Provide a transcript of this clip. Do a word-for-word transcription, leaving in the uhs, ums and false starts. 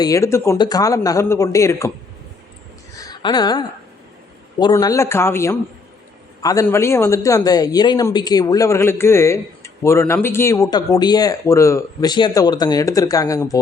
எடுத்துக்கொண்டு காலம் நகர்ந்து கொண்டே இருக்கும். ஆனால் ஒரு நல்ல காவியம், அதன் வழியே வந்துட்டு அந்த இறை நம்பிக்கை உள்ளவர்களுக்கு ஒரு நம்பிக்கையை ஊட்டக்கூடிய ஒரு விஷயத்தை ஒருத்தங்க எடுத்திருக்காங்கங்கும்.